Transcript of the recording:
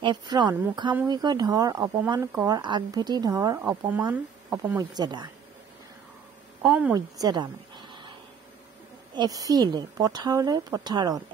এফ্ৰণ্ট, মুখামুখিকৈ ধৰ, অপমান কৰ, আগভেটি ধৰ, অপমান, অপমৰ্যাদা, অমৰ্যাদা। এফিল্ড, পথাৰলৈ, পথাৰত।